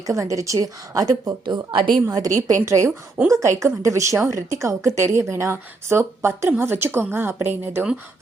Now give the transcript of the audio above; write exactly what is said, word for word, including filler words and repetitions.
வந்துருச்சு, அது போதும். அதே மாதிரி பென்ட்ரைவ் உங்க கைக்கு வந்த விஷயம் ரித்திகாவுக்கு தெரிய வேணாம், ஸோ பத்திரமா வச்சுக்கோங்க அப்படின்னதும்.